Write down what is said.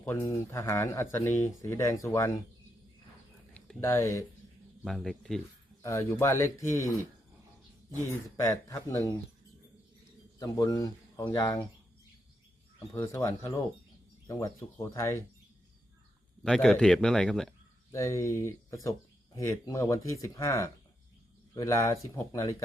พลทหารอัศนีสีแดงสุวรรณได้ บ้านเลขที่ อยู่บ้านเลขที่ 28/1 ตำบลคลองยาง อำเภอสวรรคโลก จังหวัดสุโขทัย ได้เกิดเหตุเมื่อไหร่ครับเนี่ย ได้ประสบเหตุเมื่อวันที่ 15 เวลา 16 นาฬิกา